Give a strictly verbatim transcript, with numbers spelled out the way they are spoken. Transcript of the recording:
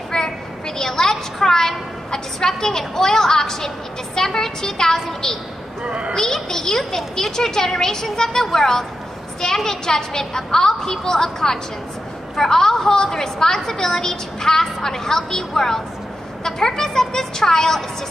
For, for the alleged crime of disrupting an oil auction in December two thousand eight. We, the youth and future generations of the world, stand in judgment of all people of conscience, for all hold the responsibility to pass on a healthy world. The purpose of this trial is to